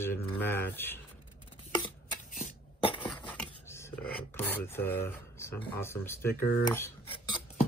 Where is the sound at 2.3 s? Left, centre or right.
Left.